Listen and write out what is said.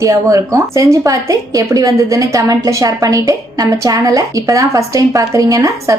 இருக்கும். செஞ்சு பார்த்து எப்படி வந்ததுன்னு கமெண்ட்ல ஷேர் பண்ணிட்டு நம்ம சேனலை இப்பதான் ஃபர்ஸ்ட் டைம் பாக்குறீங்கன்னா.